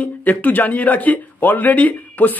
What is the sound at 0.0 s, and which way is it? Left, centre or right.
A man's voice, left.